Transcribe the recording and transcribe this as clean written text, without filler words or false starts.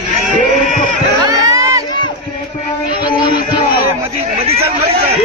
मध्ये मध्ये चल, मध्ये चल.